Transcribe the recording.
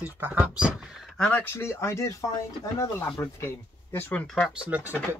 Perhaps. And actually, I did find another Labyrinth game. This one perhaps looks a bit